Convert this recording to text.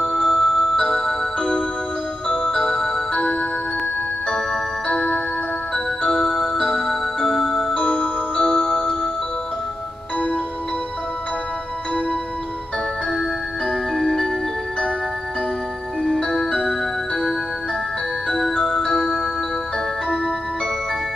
(no speech)